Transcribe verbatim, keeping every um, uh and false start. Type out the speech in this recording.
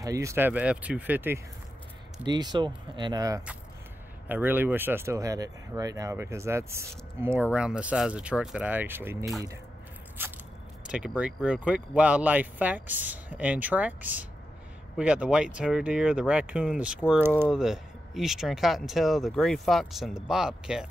I used to have an F two fifty diesel, and uh, I really wish I still had it right now, because that's more around the size of truck that I actually need. Take a break real quick. Wildlife facts and tracks. We got the white-tailed deer, the raccoon, the squirrel, the eastern cottontail, the gray fox, and the bobcat.